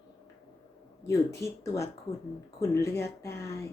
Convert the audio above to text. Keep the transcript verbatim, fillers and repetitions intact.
อยู่ที่ตัวคุณ คุณเลือกได้